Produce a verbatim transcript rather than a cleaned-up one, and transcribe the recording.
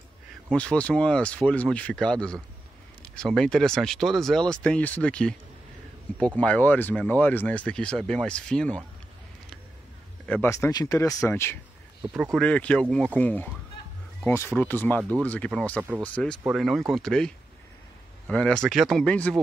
Como se fossem umas folhas modificadas, ó. São bem interessantes. Todas elas têm isso daqui. Um pouco maiores, menores, né? Esse daqui é bem mais fino, ó. É bastante interessante. Eu procurei aqui alguma com, com os frutos maduros aqui para mostrar para vocês, porém não encontrei. Tá vendo? Essas aqui já estão bem desenvolvidas.